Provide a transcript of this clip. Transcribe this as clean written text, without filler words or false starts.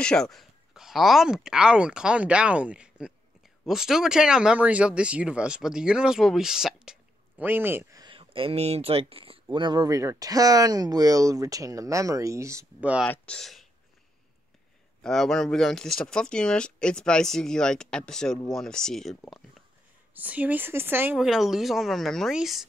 Show. Calm down, calm down. We'll still retain our memories of this universe, but the universe will reset. What do you mean? It means, like, whenever we return, we'll retain the memories, but whenever we go into the Stay Puft universe, it's basically like episode 1 of season 1. So you're basically saying we're gonna lose all of our memories?